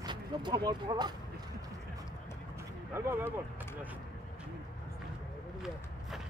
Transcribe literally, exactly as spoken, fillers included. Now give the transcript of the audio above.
जब्बर ball पकडला. Well ball, well ball.